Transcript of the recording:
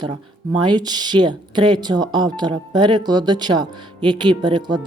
Мають ще третього автора, перекладача, який перекладає.